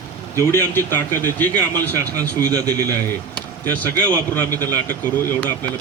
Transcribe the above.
जेवढी आमची ताकद आहे, जे काही आम्हाला शासनाने सुविधा दिलेल्या आहे, त्या सगळ्या वापरून आम्ही त्याला अटक करू, एवढं आपल्याला.